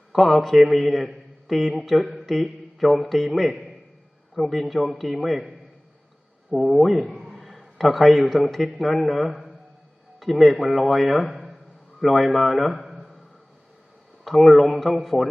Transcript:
ก็เอาเคมีเนี่ย โจมตีเมฆ เครื่องบินโจมตีเมฆ โอ้ย ถ้าใครอยู่ทางทิศนั้นนะ ที่เมฆมันลอยนะ ลอยมานะ ทั้งลมทั้งฝน